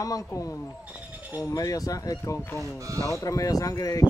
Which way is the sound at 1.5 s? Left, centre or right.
Left.